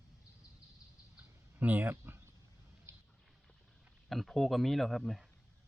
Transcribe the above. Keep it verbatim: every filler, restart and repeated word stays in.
นี่ครับ อันโพก็มีแล้วครับเนี่ย